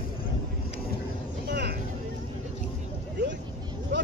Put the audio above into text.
Come on. Really?